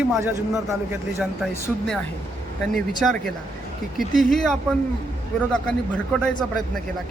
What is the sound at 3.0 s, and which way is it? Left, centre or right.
Speech, centre.